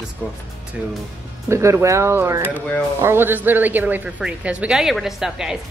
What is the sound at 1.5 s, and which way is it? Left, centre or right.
A woman's voice, right.